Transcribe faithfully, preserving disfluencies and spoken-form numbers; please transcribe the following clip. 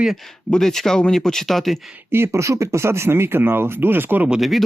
Буде цікаво мені почитати. І прошу підписатись на мій канал. Дуже скоро буде відео.